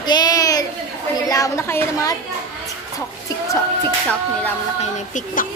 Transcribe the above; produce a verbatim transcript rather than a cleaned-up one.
Sige, nilamon na kayo ng mga TikTok, TikTok, TikTok. Nilamon na kayo ng TikTok.